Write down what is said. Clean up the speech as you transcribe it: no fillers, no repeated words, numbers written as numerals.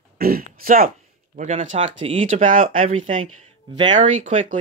So, we're going to talk to each about everything very quickly.